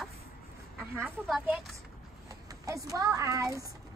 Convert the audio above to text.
A half a bucket, as well as